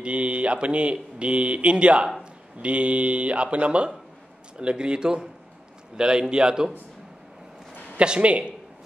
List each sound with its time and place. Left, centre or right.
0.0 s speech: right
8.0 s speech: right